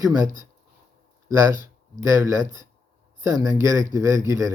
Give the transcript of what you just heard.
Hükümetler, devlet senden gerekli vergileri